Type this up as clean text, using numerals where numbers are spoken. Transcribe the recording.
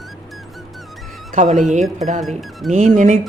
கவலையே படாதே. நீ நினைத்த.